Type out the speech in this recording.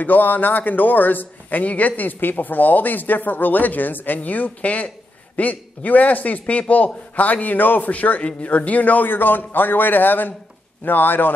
We go out knocking doors, and you get these people from all these different religions, and you can't, you ask these people, how do you know for sure, or do you know you're going on your way to heaven? No, I don't.